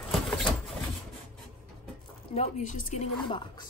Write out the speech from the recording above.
Nope, he's just getting in the box.